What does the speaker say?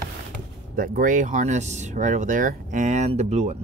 That gray harness right over there and the blue one.